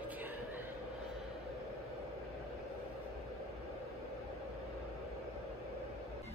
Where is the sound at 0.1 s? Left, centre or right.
Centre.